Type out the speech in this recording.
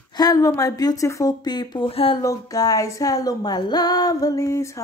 Hello, my beautiful people. Hello, guys. Hello, my lovelies.